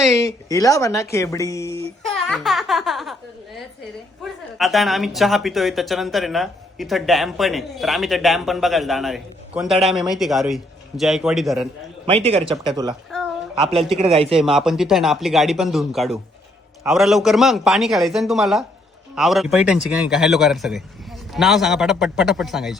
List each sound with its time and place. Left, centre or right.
0.2 s speech: centre
12.0 s speech: centre
13.1 s a sound: centre
13.6 s speech: centre
14.3 s speech: centre